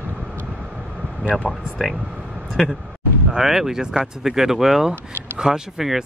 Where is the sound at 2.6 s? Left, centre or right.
Centre.